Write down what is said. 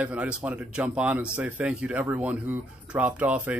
And I just wanted to jump on and say thank you to everyone who dropped off a